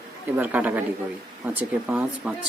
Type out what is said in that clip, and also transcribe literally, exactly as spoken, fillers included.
এবার কাটাকাটি করি, পাঁচ একে পাঁচ, পাঁচ।